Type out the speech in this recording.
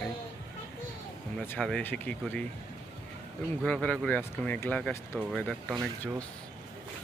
আমরা ছাদে এসে কি করি, এরকম ঘোরাফেরা করি। আজকে মেঘলা আকাশ তো, ওয়েদারটা অনেক জোস।